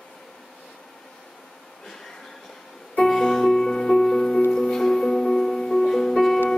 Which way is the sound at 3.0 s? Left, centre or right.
Centre.